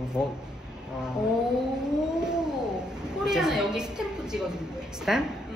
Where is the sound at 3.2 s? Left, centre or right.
Centre.